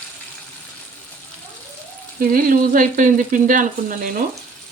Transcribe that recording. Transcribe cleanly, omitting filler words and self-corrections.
ఇది లూజ్ అయిపోయింది పిండి అనుకున్నా నేను.